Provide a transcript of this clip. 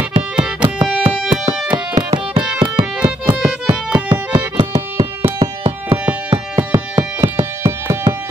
(no speech)